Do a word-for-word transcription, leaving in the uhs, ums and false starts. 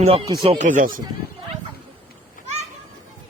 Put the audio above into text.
Hakkı son kazansın.